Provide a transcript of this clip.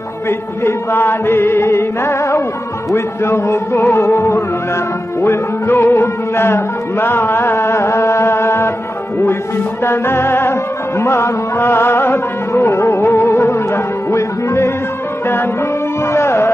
بتغيب علينا وتهجرنا وقلوبنا معاك، وفي السنة مرة تزورنا وبنستنى.